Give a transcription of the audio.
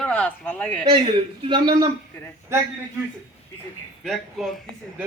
ভাল লাগে। এই তুই নাম নাম নাম, দেখ কি হইছে, ব্যাক কর।